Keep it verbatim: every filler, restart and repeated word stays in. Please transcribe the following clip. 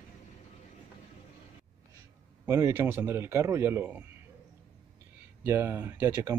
Bueno, ya echamos a andar el carro, ya lo, ya, ya checamos.